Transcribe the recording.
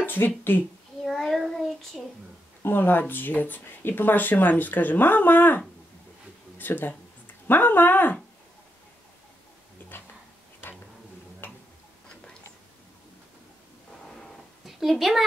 Цветы. Молодец. И помаши маме, скажи: мама. Сюда. Мама. Любимая.